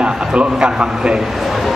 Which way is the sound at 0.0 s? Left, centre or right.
Right.